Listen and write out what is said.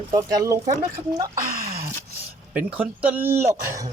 ตอนการลงแฟ้มนะครับเนาะ เป็นคนตลก